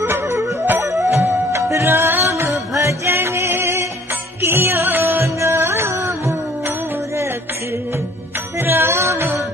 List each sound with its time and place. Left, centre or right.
0.0 s music: right
1.5 s music: right
2.3 s music: right
3.2 s music: right
8.5 s music: right